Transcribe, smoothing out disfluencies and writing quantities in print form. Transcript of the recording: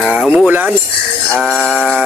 Umuulan.